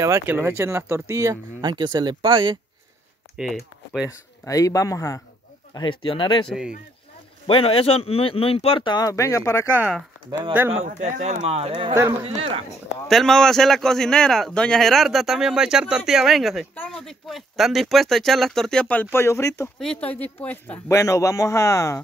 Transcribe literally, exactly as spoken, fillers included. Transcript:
Va, que los echen las tortillas, uh-huh. Aunque se le pague, eh, pues ahí vamos a, a gestionar eso. Sí. Bueno, eso no, no importa, ¿va? Venga sí. Para acá, Telma. Venga Acá usted, Telma. Telma. Telma va a ser la cocinera. Doña Gerarda también va a echar tortilla, véngase. Estamos dispuestas. ¿Están dispuestas a echar las tortillas para el pollo frito? Sí, estoy dispuesta. Bueno, vamos a...